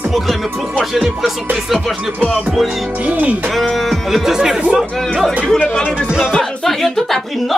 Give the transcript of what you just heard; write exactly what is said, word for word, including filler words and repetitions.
Progrès, mais pourquoi j'ai l'impression que l'esclavage n'est pas aboli? Hey. Euh, Tu sais ce qui est fou? C'est qu'il voulait parler d'esclavage. Toi, yo, toi, t'as pris une note.